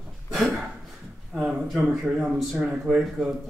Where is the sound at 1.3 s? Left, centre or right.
Centre.